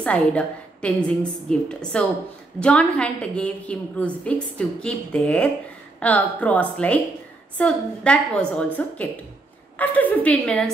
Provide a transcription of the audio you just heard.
Side Tenzing's gift. So John Hunt gave him crucifix to keep there, cross like. So that was also kept. After 15 minutes,